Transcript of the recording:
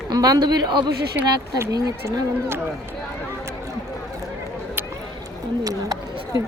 বান্ধবীর অবশেষে রাগটা ভেঙেছে না বান্ধবী? বান্ধবী।